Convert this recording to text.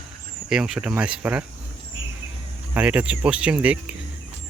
এই অংশটা মাইজপাড়া, আর এটা হচ্ছে পশ্চিম দিক।